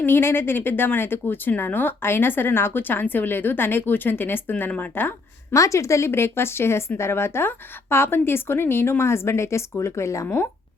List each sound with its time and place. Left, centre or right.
0.0 s speech: left
5.5 s a woman's voice: left
6.1 s speech: left